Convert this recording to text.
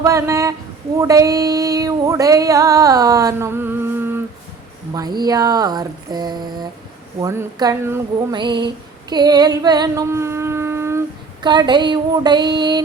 வன உடை உடையானும் மையார்த்த ஒண்கண் உமை கேள்வனும் கடை உடை.